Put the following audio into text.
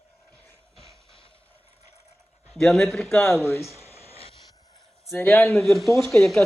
Я не прикалуюсь. Це реально вертушка, яка.